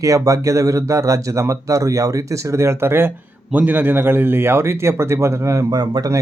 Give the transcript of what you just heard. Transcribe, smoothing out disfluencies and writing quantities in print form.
ಭಾಗ್ಯದ ವಿರುದ್ಧ ರಾಜ್ಯದ ಮತದಾರರು ಯಾವ ರೀತಿ ಸಿಡಿದೇಳ್ತಾರೆ, ಮುಂದಿನ ದಿನಗಳಲ್ಲಿ ಯಾವ ರೀತಿಯ ಪ್ರತಿಭಟನೆ.